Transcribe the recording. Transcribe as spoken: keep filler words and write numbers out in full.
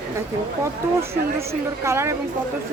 দেখেন কত সুন্দর সুন্দর কালার এবং কত।